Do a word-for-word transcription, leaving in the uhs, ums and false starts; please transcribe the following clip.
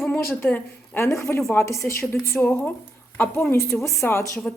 Ви можете не хвилюватися щодо цього, а повністю висаджувати.